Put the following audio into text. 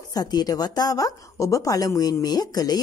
සතියට වතාවක් ඔබ පළමුවෙන් මෙය කළ